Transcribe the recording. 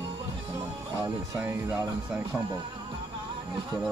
All in the same combo. And they tell